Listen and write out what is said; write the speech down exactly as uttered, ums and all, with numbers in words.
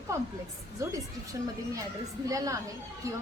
Complex, जो डिस्क्रिप्शनमध्ये मी address दिलेला आहे किंवा.